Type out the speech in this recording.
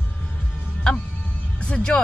Sa Diyos.